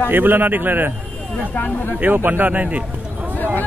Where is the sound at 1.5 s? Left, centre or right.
Left.